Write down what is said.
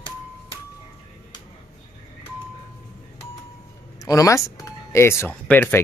Uno más. Eso, perfecto.